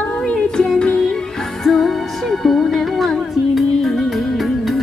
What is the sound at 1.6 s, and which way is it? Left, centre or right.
Music, centre.